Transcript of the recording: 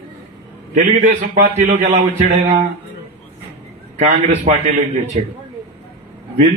తెలుగుదేశం పార్టీలోకి ఎలా వచ్చాడైనా? కాంగ్రెస్ పార్టీలోకి వచ్చాడు.